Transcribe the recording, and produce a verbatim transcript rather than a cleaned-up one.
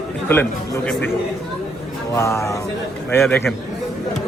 খুলেন, লোকের দেখি। ওয়াও ভাইয়া, দেখেন।